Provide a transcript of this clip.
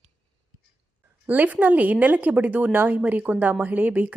ಲಿಫ್ಟ್ನಲ್ಲಿ ನೆಲಕ್ಕೆ ಬಡಿದು ನಾಯಿ ಮರಿ ಕೊಂದ ಮಹಿಳೆ.